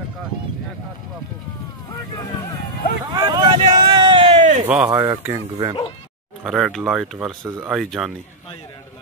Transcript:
वाह आया king win. Red light versus आई जानी।